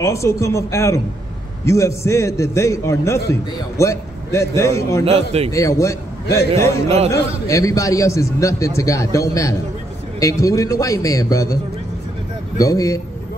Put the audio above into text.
Also come of Adam. You have said that they are nothing. They are what? That they are nothing. They are what? That they are nothing. Everybody else is nothing to God. Don't matter. Including the white man, brother. Go ahead.